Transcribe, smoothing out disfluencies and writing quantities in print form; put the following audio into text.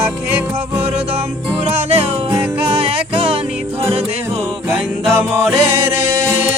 রাখে খবর দম ফুরালেও একা একা নিথর দেহ কান্দা মরে রে।